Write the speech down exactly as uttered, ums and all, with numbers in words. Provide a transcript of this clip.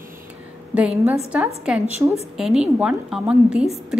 The investors can choose any one among these three.